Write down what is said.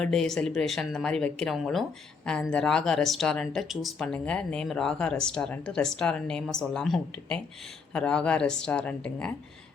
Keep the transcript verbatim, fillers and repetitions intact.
Birthday celebration இந்த மாதிரி வைக்கிறவங்களும் இந்த ராகா ரெஸ்டாரண்ட்டை சூஸ் பண்ணுங்கள். Name Raaga restaurant. ரெஸ்டாரண்ட் நேமை சொல்லாமல் விட்டுட்டேன். ராகா ரெஸ்டாரண்ட்டுங்க.